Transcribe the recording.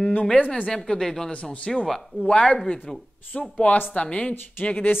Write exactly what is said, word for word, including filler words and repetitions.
No mesmo exemplo que eu dei do Anderson Silva, o árbitro supostamente tinha que decidir.